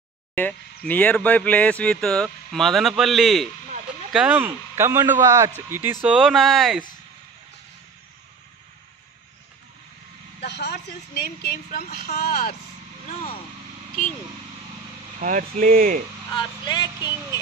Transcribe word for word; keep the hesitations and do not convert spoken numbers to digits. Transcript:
Nearby place with Madanapalle. Come, come and watch. It is so nice. The horse's name came from horse. No, king. Horsley. Horsley king.